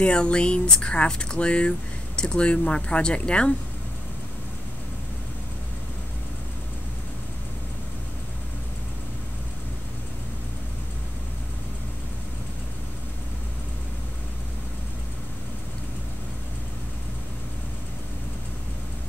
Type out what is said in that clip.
The Aleene's craft glue to glue my project down.